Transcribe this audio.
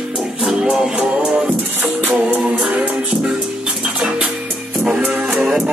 Although my heart is falling too. I'm in love.